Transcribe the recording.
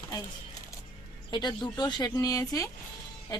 এই এটা দুটো সেট নিয়েছি।